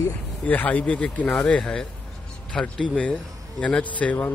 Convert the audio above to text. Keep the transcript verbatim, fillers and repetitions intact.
ये हाईवे के किनारे है, थर्टी में N H seven.